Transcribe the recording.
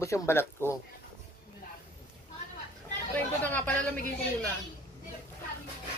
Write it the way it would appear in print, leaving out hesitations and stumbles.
Yung balat ko. Try ko na nga, palalamigin ko muna.